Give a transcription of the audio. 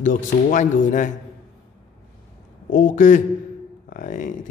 Được số anh gửi này. Ok. Đấy.